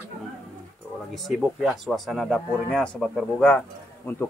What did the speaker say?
Tuh lagi sibuk ya suasana dapurnya Sobat Perbuga untuk.